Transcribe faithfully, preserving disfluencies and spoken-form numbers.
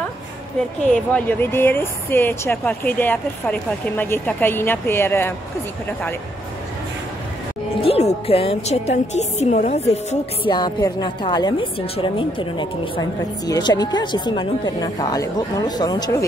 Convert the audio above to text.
Perché voglio vedere se c'è qualche idea per fare qualche maglietta carina per così per Natale. Di look c'è tantissimo rosa e fucsia per Natale, a me sinceramente non è che mi fa impazzire, cioè mi piace sì, ma non per Natale, boh, non lo so, non ce lo vedo.